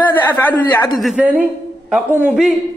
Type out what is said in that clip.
ماذا أفعل للعدد الثاني؟ أقوم.